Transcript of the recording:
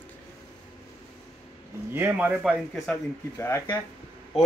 ये हमारे पास इनके साथ इनकी बैक है। और।